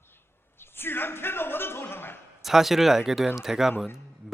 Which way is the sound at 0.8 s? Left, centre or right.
Left.